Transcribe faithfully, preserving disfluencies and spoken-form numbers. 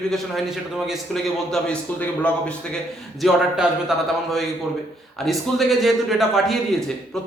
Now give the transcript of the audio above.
হয়নি সেটা তোমাকে স্কুলে গিয়ে বলতে হবে। স্কুল থেকে, ব্লক অফিস থেকে যে অর্ডারটা আসবে তারা তেমনভাবে করবে। আর স্কুল থেকে যেহেতু ডেটা পাঠিয়ে দিয়েছে।